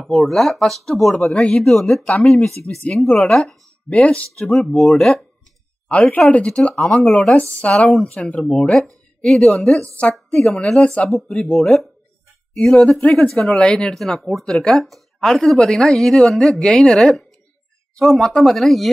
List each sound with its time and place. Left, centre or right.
0.1 s speech: centre
4.0 s speech: centre
4.5 s speech: centre
5.9 s speech: left
7.3 s a woman's voice: left; by 11.9 s centre
12.5 s speech: centre